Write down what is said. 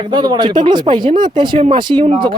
चिटकलंच पाहिजे ना, त्याशिवाय माशी येऊन.